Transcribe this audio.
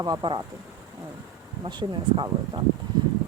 Кавоапарати, машини з кавою. Так.